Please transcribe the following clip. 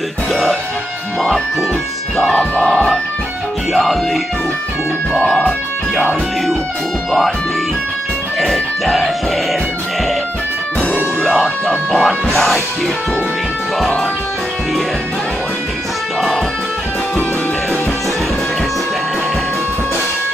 Tyttö makustava ja liukuva ja liukuva niin, että herne rulahtavat kaikki kuninkaan hienoista ylellisyydestään.